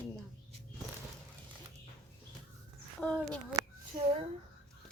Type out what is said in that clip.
না। আর হচ্ছে।